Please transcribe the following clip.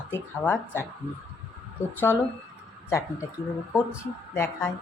হাতে খাওয়ার চাটনি। তো চলো চাটনিটা কীভাবে করছি দেখাই।